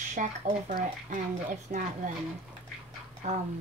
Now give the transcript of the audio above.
Check over it, and if not, then,